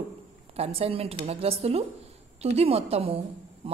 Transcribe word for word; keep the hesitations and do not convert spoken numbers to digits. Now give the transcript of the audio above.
Consignment రుణగ్రస్తులు, తుది మొత్తము.